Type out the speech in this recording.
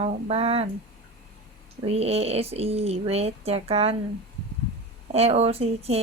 บ้าน Vase เวส แจกัน Lock.